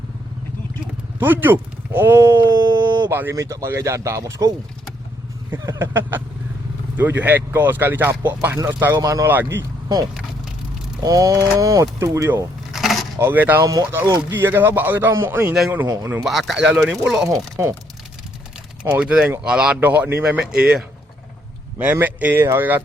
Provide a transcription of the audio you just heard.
Tujuh. Tujuh. Oh, bagi minta bagi jada bosku. 7 ekor sekali capok, pah nok setaro mano lagi. Ho. Oh, tu dio. Ore Tamok tok rugi ke sahabat, ore Tamok ni tengok tu. Ho, ni buat akak jalo ni pulok ho. Ho. Ho, kito tengok kalu ado hok ni memek A. Memek A ore kato.